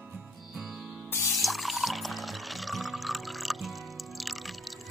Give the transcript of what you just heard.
(no speech)